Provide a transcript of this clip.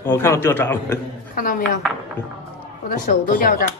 我看到掉渣了，看到没有？我的手都掉渣。